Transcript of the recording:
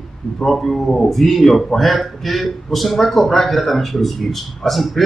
do próprio Vimeo, correto? Porque você não vai cobrar diretamente pelos vídeos. As empresas